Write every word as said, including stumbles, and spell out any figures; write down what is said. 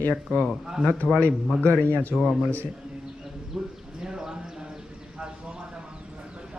એક નથવાળી મગર અહીંયા જોવા મળશે. અનેરો આનંદ આવે છે. ખાસ ચોમાસામાં.